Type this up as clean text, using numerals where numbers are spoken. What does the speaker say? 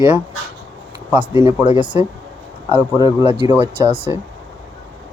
5 দিনে পড়ে গেছে, আর উপরেরগুলা জিরো বাচ্চা আছে।